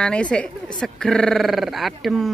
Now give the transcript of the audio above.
Ini sik seger, adem.